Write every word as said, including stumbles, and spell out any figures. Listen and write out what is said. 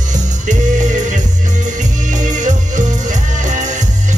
Te me has metido con ganas.